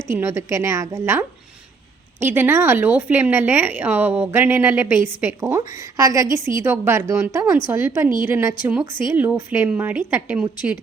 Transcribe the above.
ತಿನ್ನೋದಕ್ಕೇ ಆಗಲ್ಲ. ಇದನ್ನು ಲೋ ಫ್ಲೇಮ್ನಲ್ಲೇ ಒಗ್ಗರಣೆನಲ್ಲೇ ಬೇಯಿಸಬೇಕು. ಹಾಗಾಗಿ ಸೀದೋಗಬಾರ್ದು ಅಂತ ಒಂದು ಸ್ವಲ್ಪ ನೀರನ್ನು ಚಿಮುಕಿಸಿ ಲೋ ಫ್ಲೇಮ್ ಮಾಡಿ ತಟ್ಟೆ ಮುಚ್ಚಿ.